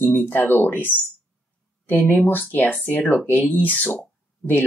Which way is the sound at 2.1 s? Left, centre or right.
Left.